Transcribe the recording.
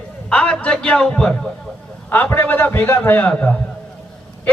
આ જ જગ્યા ઉપર આપણે બધા ભેગા થયા હતા.